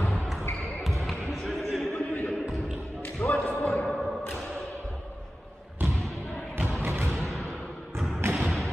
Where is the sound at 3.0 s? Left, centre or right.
Left.